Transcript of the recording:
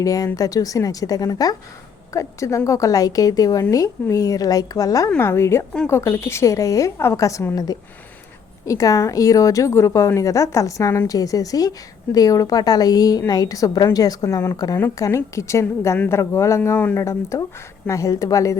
Video అంతా చూసి నచ్చితే కనుక ఖచ్చితంగా ఒక లైక్ అయితే ఇవ్వండి. మీ లైక్ వల్ల నా వీడియో ఇంకొకరికి షేర్ అయ్యే అవకాశం ఉన్నది. ఇక ఈరోజు గురు పౌర్ణమి కదా, తలస్నానం చేసేసి దేవుడి పటాలు అయ్యి నైట్ శుభ్రం చేసుకుందాం అనుకున్నాను. కానీ కిచెన్ గందరగోళంగా ఉండడంతో నా హెల్త్ బాగాలేదు.